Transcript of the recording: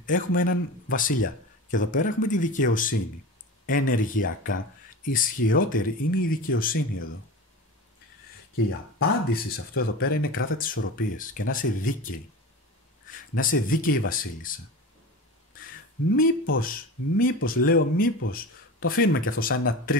Έχουμε έναν βασιλιά και εδώ πέρα έχουμε τη δικαιοσύνη. Ενεργειακά ισχυρότερη είναι η δικαιοσύνη εδώ. Και η απάντηση σε αυτό εδώ πέρα είναι κράτα τις ισορροπίες και να είσαι δίκαιη. Να είσαι δίκαιη βασίλισσα. Μήπως, λέω μήπως, το αφήνουμε και αυτό σαν ένα τρίτο.